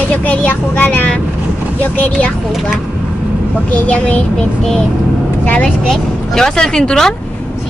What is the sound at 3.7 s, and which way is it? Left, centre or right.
Speech, left.